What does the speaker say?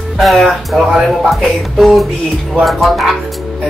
Kalau kalian mau pakai itu di luar kota.